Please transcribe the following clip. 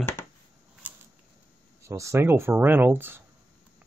So single for Reynolds.